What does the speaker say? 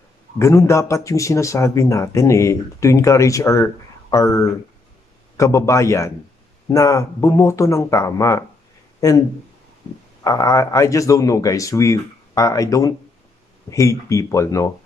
Ganun dapat yung sinasabi natin eh, to encourage our kababayan na bumoto ng tama. And I just don't know, guys. I don't hate people, no?